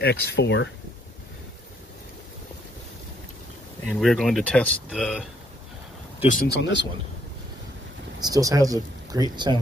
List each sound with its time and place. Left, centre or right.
0.0 s speech: left
3.8 s speech: centre
6.2 s speech: left
8.2 s speech: centre